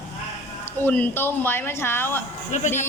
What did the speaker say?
อุ่นต้มไว้เมื่อเช้าอ่ะ แล้วเป็นไง